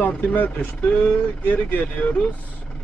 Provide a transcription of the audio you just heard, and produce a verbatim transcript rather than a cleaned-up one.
Santime düştü. Geri geliyoruz.